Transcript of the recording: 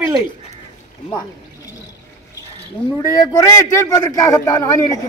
இல்லை. அம்மா, உன்னுடைய குறையை தீர்ப்பதற்காகத்தான் நான் இருக்கிறேன்.